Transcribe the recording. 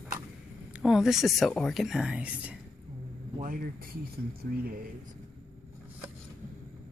Oh, this is so organized. Whiter teeth in 3 days.